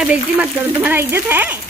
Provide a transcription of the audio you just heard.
बेइज्जती मत करो, तुम्हारा इज्जत है।